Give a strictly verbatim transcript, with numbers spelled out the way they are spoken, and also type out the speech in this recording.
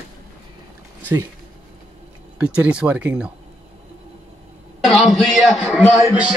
See, picture is working now. عرضية ما هي.